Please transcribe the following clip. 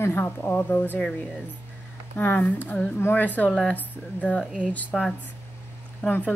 Help all those areas. More so less the age spots. I don't feel